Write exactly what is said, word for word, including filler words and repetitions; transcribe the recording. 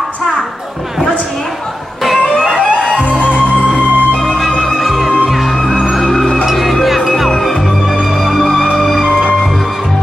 唱，有请。